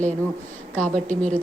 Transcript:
కాబట్టి మీరు.